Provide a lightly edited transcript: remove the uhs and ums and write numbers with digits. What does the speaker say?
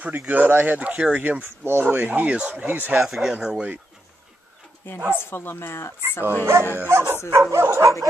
Pretty good. I had to carry him all the way. He's half again her weight. And he's full of mats, so Oh, yeah. Got a scissor. We'll try to get.